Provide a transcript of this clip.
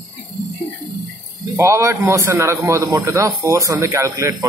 Forward motion நடக்கும்போது மட்டும் தான் ஃபோர்ஸ் வந்து கால்குலேட்.